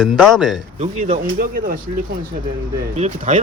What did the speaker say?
된 다음에 여기다 옹벽에다가 실리콘을 쳐야 되는데 이렇게 다.